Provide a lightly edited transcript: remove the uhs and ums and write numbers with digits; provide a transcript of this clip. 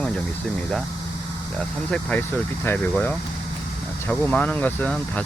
좀 있습니다. 자, 삼색 바이솔 B타입이고요. 자구 많은 것은